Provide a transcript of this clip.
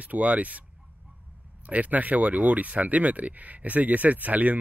თუ არის 1.5-2 სანტიმეტრი, ესე იგი ეს არის ძალიან.